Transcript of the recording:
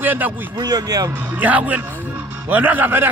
Kuyenda kwihi? Muyo ngeya. Ya kwenda. Wena kavana.